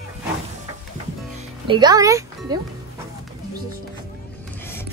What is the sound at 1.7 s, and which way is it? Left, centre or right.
Speech, centre.